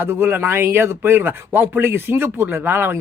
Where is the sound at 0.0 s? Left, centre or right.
Right.